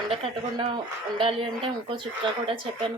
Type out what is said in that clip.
ఉండకట్టకుండా ఉండాలి అంటే ఇంకో చిట్కా కూడా చెప్పాను.